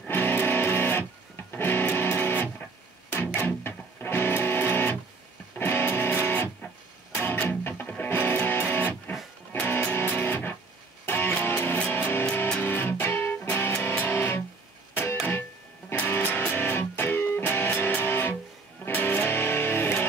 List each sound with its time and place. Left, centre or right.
0.1 s music: left
15.9 s music: left